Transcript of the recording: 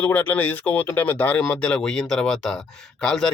కూడా అట్లనే తీసుకోబోతుంటే ఆమె దారి మధ్యలో పోయిన తర్వాత కాలు జారి.